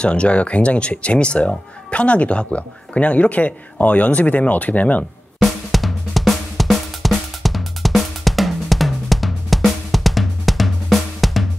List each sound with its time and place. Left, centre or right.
0.0 s speech: left
5.4 s drum: centre